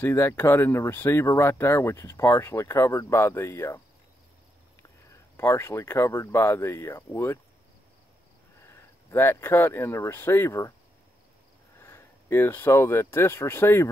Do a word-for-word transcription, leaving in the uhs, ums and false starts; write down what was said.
See that cut in the receiver right there, which is partially covered by the uh, partially covered by the uh, wood? That cut in the receiver is so that this receiver